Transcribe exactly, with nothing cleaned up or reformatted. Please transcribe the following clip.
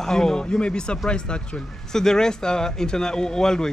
You know, you may be surprised actually. So the rest are interna- worldwide.